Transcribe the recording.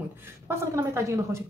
Muito. Tô passando aqui na metadinha do rosto.